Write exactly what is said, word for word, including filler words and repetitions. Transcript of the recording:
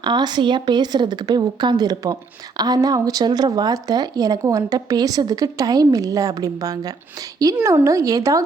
ஆசையாக பேசுகிறதுக்கு போய் உட்காந்து இருப்போம். ஆனால் அவங்க சொல்கிற வார்த்தை, எனக்கு உன்கிட்ட பேசுறதுக்கு டைம் இல்லை அப்படிம்பாங்க. இன்னொன்று, ஏதாவது.